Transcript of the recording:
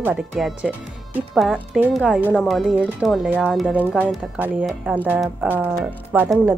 வதக்கியாச்சு. இப்போ தேங்காயும் நம்ம வந்து எடுத்தோம் இல்லையா, அந்த வெங்காயம் தக்காளியை அந்த வதங்கினது.